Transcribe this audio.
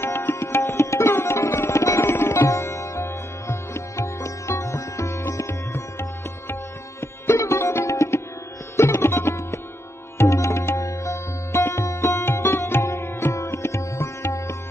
(no speech)